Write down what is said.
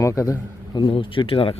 നമുക്കത് ഒന്ന് ചുറ്റി നടക്കാം.